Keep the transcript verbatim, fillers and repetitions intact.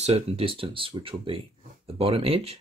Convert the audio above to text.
Certain distance, which will be the bottom edge.